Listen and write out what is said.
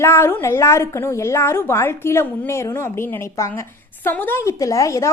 எல்லாரும் நல்லா இருக்கணும், எல்லாரும் வாழ்க்கையில முன்னேறணும் அப்படின்னு நினைப்பாங்க. சமுதாயத்துல ஏதாவது